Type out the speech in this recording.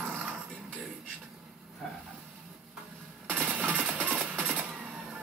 Engaged.